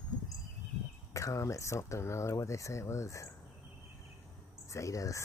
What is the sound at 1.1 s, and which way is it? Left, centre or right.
Speech, left.